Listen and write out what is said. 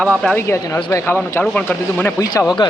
ખાવા આપણે આવી ગયા છે અને હર્ષભાઈ ખાવાનું ચાલુ પણ કરી દીધું મને પૂછ્યા વગર.